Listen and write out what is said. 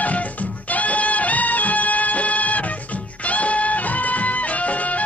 (no speech)